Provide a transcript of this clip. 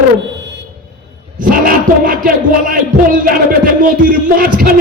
সালা তোমাকে গলায় বোল্ডার বেঁধে নদীর মাঝখানে।